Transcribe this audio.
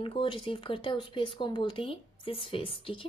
को रिसीव करता है उस फेस को हम बोलते हैं सिस फेस, ठीक है।